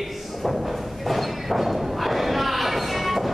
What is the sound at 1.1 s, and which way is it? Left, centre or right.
Thump, centre.